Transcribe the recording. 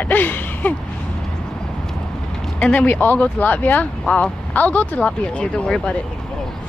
And then we all go to Latvia. Wow. I'll go to Latvia too, don't worry about it.